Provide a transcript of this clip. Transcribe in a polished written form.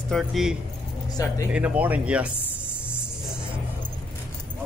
30 in the morning, yes.